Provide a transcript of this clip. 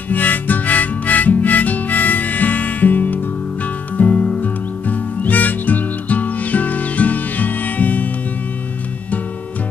(no speech)